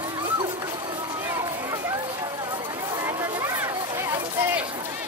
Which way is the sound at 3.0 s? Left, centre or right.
Centre.